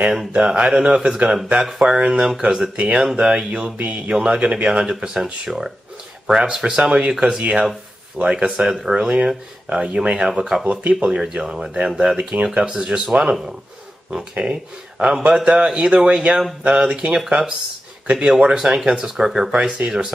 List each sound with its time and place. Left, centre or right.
0.3 s speech: right
8.5 s speech: centre
10.7 s speech: right
12.2 s speech: right
12.4 s speech: centre
18.4 s speech: right
19.5 s speech: right